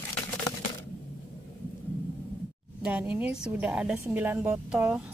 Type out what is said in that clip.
Dan ini sudah ada 9 botol.